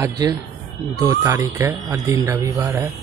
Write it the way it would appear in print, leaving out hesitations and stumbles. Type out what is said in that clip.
आज 2 तारीख है और दिन रविवार है।